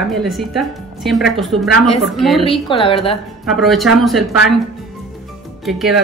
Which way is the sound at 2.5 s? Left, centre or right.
Centre.